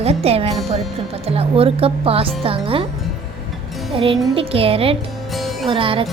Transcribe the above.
தேவையான பொருட்கள் பார்த்தலாம். 1 கப் பாஸ்தாங்க, 2 கேரட், ஒரு அரை.